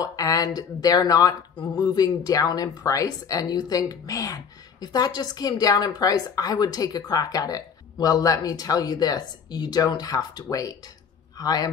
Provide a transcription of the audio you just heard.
And they're not moving down in price, and you think, man, if that just came down in price, I would take a crack at it. Well, let me tell you this, you don't have to wait. Hi, I'm